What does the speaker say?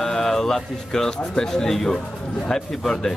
Latish girls, especially you. Happy birthday.